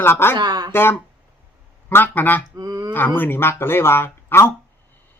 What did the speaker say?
ล่ะไป จ้า แต่มักอะนะ มื้อนี้มักก็เลยว่า เอ้า